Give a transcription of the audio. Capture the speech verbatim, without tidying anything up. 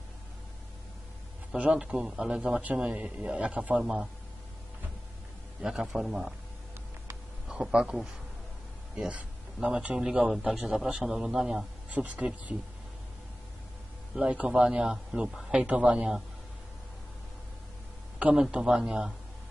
W porządku, ale zobaczymy, jaka forma jaka forma chłopaków jest na meczu ligowym. Także zapraszam do oglądania, subskrypcji, lajkowania lub hejtowania, komentowania.